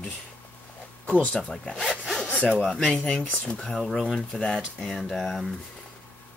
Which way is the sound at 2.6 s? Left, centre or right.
Centre.